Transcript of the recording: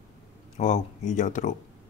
Wow, hijau teruk.